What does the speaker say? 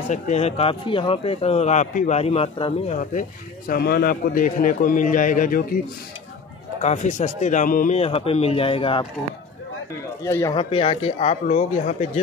सकते हैं। काफ़ी यहाँ पे काफ़ी भारी मात्रा में यहाँ पे सामान आपको देखने को मिल जाएगा, जो कि काफ़ी सस्ते दामों में यहाँ पे मिल जाएगा आपको। या यहाँ पे आके आप लोग यहाँ पे जिस।